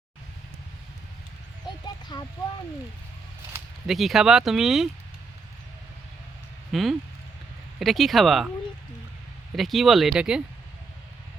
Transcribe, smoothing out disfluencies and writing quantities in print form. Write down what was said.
এটা খাবো আমি। এটা কি খাবা তুমি? এটা কি খাবা? এটা কি বলে এটাকে?